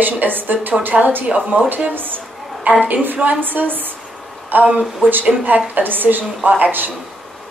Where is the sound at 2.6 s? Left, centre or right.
Right.